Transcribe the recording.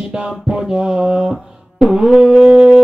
Inamponya. Oh.